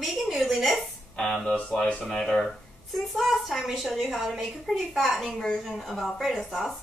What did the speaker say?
Vegan Noodliness and the Sliceinator. Since last time we showed you how to make a pretty fattening version of Alfredo sauce,